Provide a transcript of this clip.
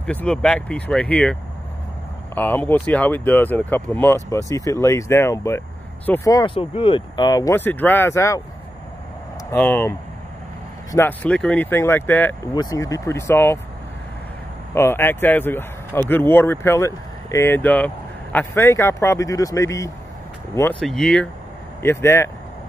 This little back piece right here, I'm going to see how it does in a couple of months, but see if it lays down. But so far, so good. Once it dries out, it's not slick or anything like that. The wood seems to be pretty soft. Acts as a good water repellent. And I think I'll probably do this maybe once a year, if that.